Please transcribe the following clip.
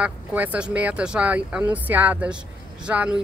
Com essas metas já anunciadas já no